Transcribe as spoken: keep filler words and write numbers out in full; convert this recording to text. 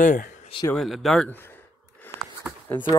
There, shit went in the dirt and threw.